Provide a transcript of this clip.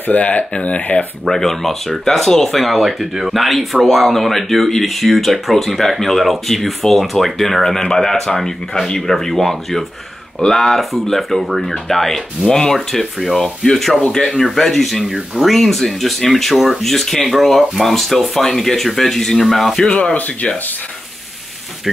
Of that and then half regular mustard. That's a little thing I like to do. Not eat for a while, and then when I do, eat a huge like protein packed meal that'll keep you full until like dinner, and then by that time you can kind of eat whatever you want because you have a lot of food left over in your diet. One more tip for y'all. If you have trouble getting your veggies in, your greens in, just immature, you just can't grow up, mom's still fighting to get your veggies in your mouth. Here's what I would suggest. If you're